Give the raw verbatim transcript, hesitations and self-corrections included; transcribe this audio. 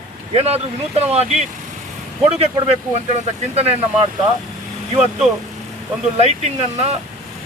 ಏನಾದರೂ ವಿನೂತನವಾಗಿ ಕೊಡುಗೆ ಕೊಡಬೇಕು ಅಂತ ಹೇಳುವಂಥ ಚಿಂತನೆಯನ್ನು ಮಾಡ್ತಾ ಇವತ್ತು ಒಂದು ಲೈಟಿಂಗನ್ನು.